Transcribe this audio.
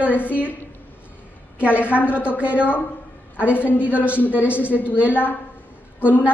Decir que Alejandro Toquero ha defendido los intereses de Tudela con una